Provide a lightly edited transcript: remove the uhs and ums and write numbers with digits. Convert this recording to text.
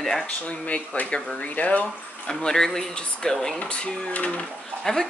Actually make like a burrito. I'm literally just going to, I have a